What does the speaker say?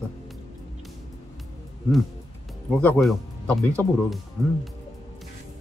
Outra coisa, tá bem saboroso.